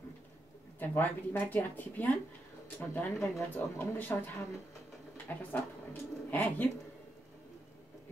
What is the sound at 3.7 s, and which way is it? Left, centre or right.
Speech, left.